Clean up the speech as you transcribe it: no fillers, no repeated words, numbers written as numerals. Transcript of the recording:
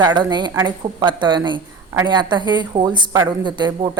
जाडं नाही आणि खूप पातळ नाही. आणि आता हे होल्स पाडून घेतो आहे. बोटा.